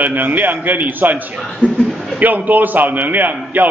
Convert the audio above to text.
能量跟你算钱，用多少能量要。